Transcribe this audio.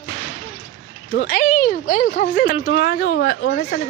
তো এই এই খাচ্ছি তোমাকে ওভাবে চালু।